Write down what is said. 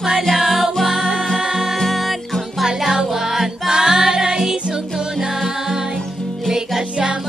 Palawan, ang Palawan, paraisong tunay. Likas siya.